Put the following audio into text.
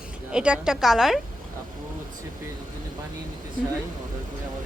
এটা একটা কালার। আপু হচ্ছে পেজের জন্য বানিয়ে নিতে চাই, অর্ডার করে আমাদের।